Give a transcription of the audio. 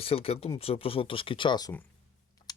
Ссылки, тут вже пройшло трошки часу.